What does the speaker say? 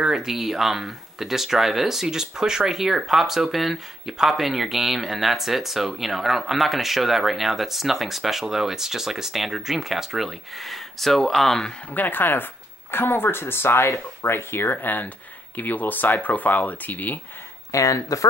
The disc drive is. So you just push right here, it pops open, you pop in your game, and that's it. So, you know, I'm not going to show that right now. That's nothing special, though. It's just like a standard Dreamcast, really. So I'm going to kind of come over to the side right here and give you a little side profile of the TV. And the first